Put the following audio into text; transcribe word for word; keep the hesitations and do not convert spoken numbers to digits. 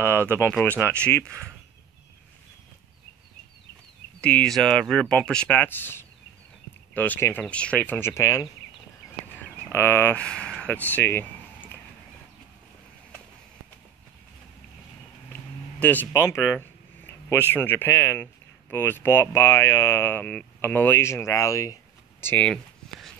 Uh, the bumper was not cheap. These uh, rear bumper spats, those came from straight from Japan. Uh, let's see. This bumper was from Japan, but was bought by um, a Malaysian rally team.